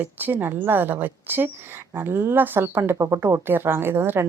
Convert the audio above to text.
வச்சு நல்லா அதில் வச்சு நல்லா சல்பன் டேப்பை போட்டு ஒட்டிடுறாங்க. இது வந்து.